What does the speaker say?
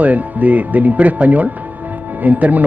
Del Imperio Español en términos